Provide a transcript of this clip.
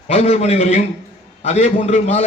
11 மணி வரையும், அதே போன்று மாலை.